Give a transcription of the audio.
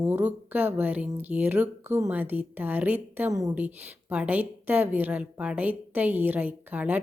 முறுக்க வரின் எருக்கு மதி தரித்த முடி படைத்த விரல் படைத்த இறை.